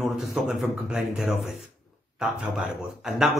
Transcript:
Order to stop them from complaining to head office. That's how bad it was. And that was